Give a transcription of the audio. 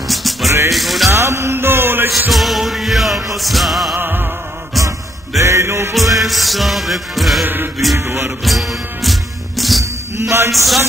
Pregonando la historia pasada de nobleza de fervido ardor. Manzanillo.